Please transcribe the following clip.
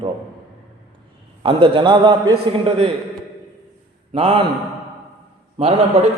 அந்த ஜனாதா பேசுகின்றது, நான் மரண.